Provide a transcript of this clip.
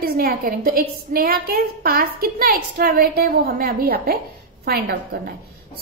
Is Sneha carrying? तो एक स्नेहा के पास कितना एक्स्ट्रा वेट है वो हमें अभी यहाँ पे फाइंड आउट करना है।